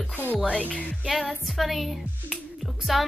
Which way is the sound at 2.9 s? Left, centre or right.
Centre.